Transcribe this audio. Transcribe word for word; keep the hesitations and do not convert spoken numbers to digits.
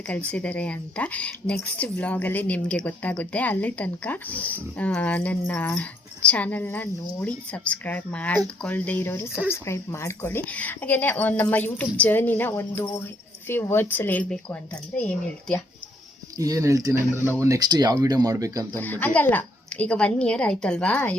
ಕಳಿಸಿದ್ದಾರೆ ಅಂತ ನೆಕ್ಸ್ಟ್ ವ್ಲಾಗಲ್ಲಿ ನಿಮಗೆ ಗೊತ್ತಾಗುತ್ತೆ. ಅಲ್ಲಿ ತನಕ ಆ, ನನ್ನ ಚಾನಲ್ನ ನೋಡಿ ಸಬ್ಸ್ಕ್ರೈಬ್ ಮಾಡ್ಕೊಳ್ದೇ ಇರೋರು ಸಬ್ಸ್ಕ್ರೈಬ್ ಮಾಡ್ಕೊಳ್ಳಿ. ಹಾಗೆಯೇ ನಮ್ಮ ಯೂಟ್ಯೂಬ್ ಜರ್ನಿನ ಒಂದು ಫ್ಯೂ ವರ್ಡ್ಸಲ್ಲಿ ಹೇಳಬೇಕು ಅಂತಂದರೆ ಏನು ಹೇಳ್ತೀಯಾ? ಏನ್ ಹೇಳ್ತೀನಿ ಅಂದ್ರೆ, ನಾವು ನೆಕ್ಸ್ಟ್ ಯಾವ ವಿಡಿಯೋ ಮಾಡ್ಬೇಕಂತ ಅಂದ್ಬಿಟ್ಟು. ಹಂಗಲ್ಲ, ಈಗ ಒನ್ ಇಯರ್ ಆಯ್ತಲ್ವಾ?